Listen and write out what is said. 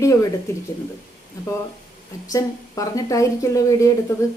Video എടുത്തിരിക്കുന്നത്. അപ്പോൾ അച്ഛൻ പറഞ്ഞിട്ടായിരിക്കല്ലോ വീഡിയോ എടുത്തത്.